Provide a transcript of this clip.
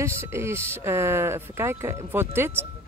Is, even kijken, wordt dit.